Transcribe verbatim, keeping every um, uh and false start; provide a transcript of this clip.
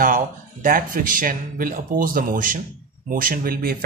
Now that friction will oppose the motion. Motion will be affected.